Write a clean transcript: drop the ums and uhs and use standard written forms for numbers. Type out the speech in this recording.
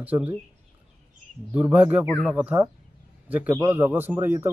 ଦୁର୍ଭାଗ୍ୟପୂର୍ଣ୍ଣ କଥା ଯେ କେବଳ ଜଗତସିଂହପୁର ଇଏ ତ।